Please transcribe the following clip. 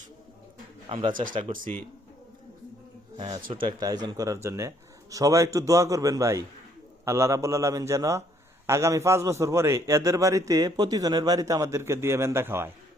আমরা চেষ্টা করছি ছোট একটা আয়োজন করার জন্য। সবাই একটু দোয়া করবেন ভাই, আল্লাহ রাব্বুল আলামিন যেন আগামী 5 বছর পরে এদের বাড়িতে, প্রতিজনের বাড়িতে আমাদেরকে দিয়ে মেন্দা খাওয়ায়।